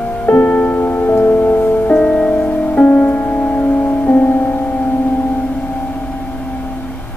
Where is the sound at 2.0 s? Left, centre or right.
Centre.